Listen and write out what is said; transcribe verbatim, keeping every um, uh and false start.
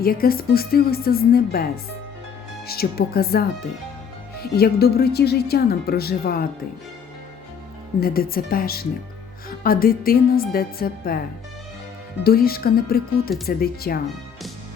Яке спустилося з небес, щоб показати, як доброті життя нам проживати. Не ДЦПшник, а дитина з Д Ц П. До ліжка не прикуте це дитя.